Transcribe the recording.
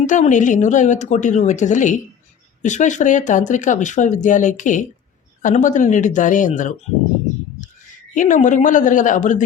ಚಿಂತಾಮಣಿಯಲ್ಲಿ 150 ಕೋಟಿ ರು ವೆಚ್ಚದಲ್ಲಿ ವಿಶ್ವೇಶ್ವರಯ್ಯ ತಾಂತ್ರಿಕ ವಿಶ್ವವಿದ್ಯಾಲಯಕ್ಕೆ ಅನುಮೋದನೆ ನೀಡಿದ್ದಾರೆ ಎಂದರು. ಇನ್ನು ಮುರುಗಮಲ್ಲ ದರ್ಗಾದ ಅಭಿವೃದ್ಧಿ.